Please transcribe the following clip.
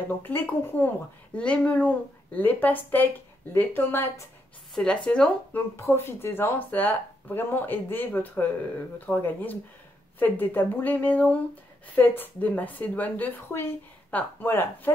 Donc les concombres, les melons, les pastèques, les tomates, c'est la saison, donc profitez-en, ça va vraiment aider votre organisme. Faites des taboulés maison, faites des macédoines de fruits, enfin voilà,